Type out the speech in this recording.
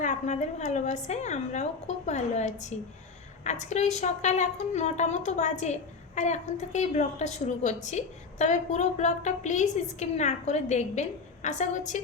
আপনাদের ভালোবাসায় আমরাও খুব ভালো আছি। আজকের ওই সকাল এখন 9টা মতো বাজে, আর এখন থেকে এই ব্লগটা শুরু করছি। তবে পুরো ব্লগটা প্লিজ স্কিপ না করে দেখবেন, আশা করছি।